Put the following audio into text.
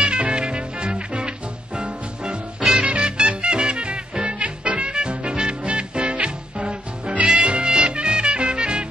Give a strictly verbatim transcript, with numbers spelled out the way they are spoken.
(no speech)